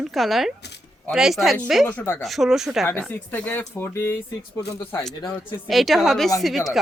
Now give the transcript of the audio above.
Colour, price থাকবে 1600 টাকা। 1600 টাকা। 36 থেকে 46 পর্যন্ত সাইজ। এটা হচ্ছে এইটা হবে সিভিট।